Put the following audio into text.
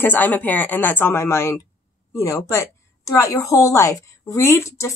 Because I'm a parent and that's on my mind, but throughout your whole life, read